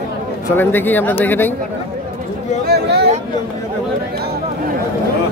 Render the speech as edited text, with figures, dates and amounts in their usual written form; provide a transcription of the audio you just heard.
চলেন দেখি, আমরা দেখে নেই।